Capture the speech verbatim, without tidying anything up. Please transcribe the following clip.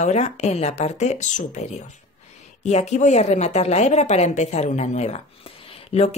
Ahora en la parte superior. Y aquí voy a rematar la hebra para empezar una nueva. Lo que